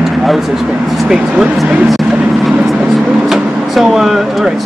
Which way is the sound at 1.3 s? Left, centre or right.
Right.